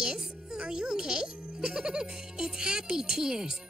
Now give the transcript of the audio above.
Yes, are you okay? It's happy tears.